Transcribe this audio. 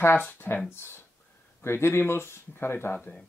Past tense. Credidimus caritate.